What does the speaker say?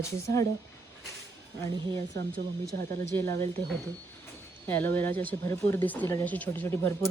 झाडं आणि हे असं आमच्या मम्मीच्या हाताला जे लावेल ते होते. हे ॲलोवेराचे असे भरपूर दिसतील आणि अशी छोटी छोटी भरपूर.